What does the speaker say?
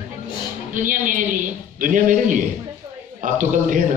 दुनिया मेरे लिए। दुनिया मेरे लिए। आप तो कल थे ना।